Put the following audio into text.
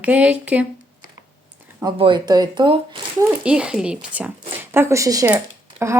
Кейки, або і то, і то. Ну і хлібця. Також ще.